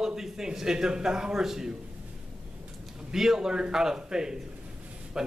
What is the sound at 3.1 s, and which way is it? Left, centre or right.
A man's voice, centre.